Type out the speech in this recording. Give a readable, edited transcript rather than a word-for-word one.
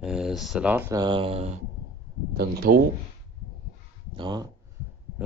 Slot thần thú đó.